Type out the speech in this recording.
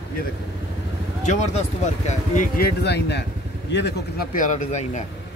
ये देखो जबरदस्त वर्क है। एक ये डिजाइन है, ये देखो कितना प्यारा डिजाइन है।